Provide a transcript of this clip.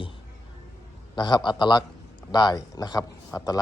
นะครับ อัตลักษณ์ได้นะครับอัตลักษณ์